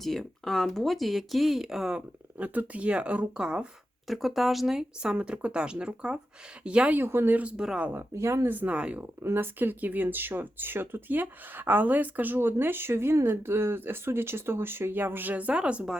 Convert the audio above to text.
Боді, який тут є рукав трикотажний, саме трикотажний рукав. Я його не розбирала, я не знаю, наскільки він, що тут є, але скажу одне, що він, судячи з того, що я вже зараз бачу,